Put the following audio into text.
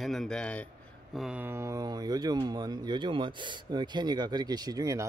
했는데 요즘은 캐니가 그렇게 시중에.